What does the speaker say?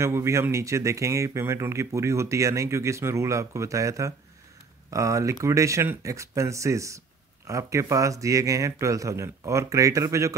वो भी हम नीचे देखेंगे कि पेमेंट उनकी पूरी होती है या नहीं, क्योंकि इसमें रूल आपको बताया था। लिक्विडेशन एक्सपेंसेस आपके पास दिए गए हैं 12,000 और क्रेडिटर पे जो